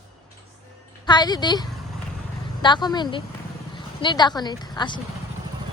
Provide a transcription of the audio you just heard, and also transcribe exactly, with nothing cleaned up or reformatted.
हाय दीदी, दाखव मेहंदी नीट दाखव, नीट अशी.